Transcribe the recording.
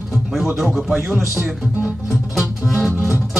Моего друга по юности.